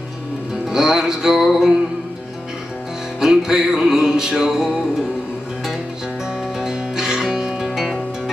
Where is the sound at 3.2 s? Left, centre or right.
Centre.